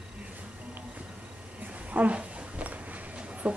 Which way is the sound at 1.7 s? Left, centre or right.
Right.